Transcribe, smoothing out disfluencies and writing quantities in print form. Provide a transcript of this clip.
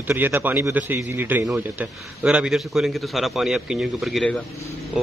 उतर जाता है, पानी भी उधर से इजीली ड्रेन हो जाता है। अगर आप इधर से खोलेंगे तो सारा पानी आपके इंजन के ऊपर गिरेगा।